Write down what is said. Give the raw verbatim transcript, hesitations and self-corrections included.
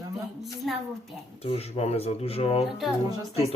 Pięć, znowu pięć. Tu już mamy za dużo. To Może z tej.